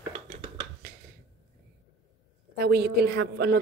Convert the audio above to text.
That way you can have another.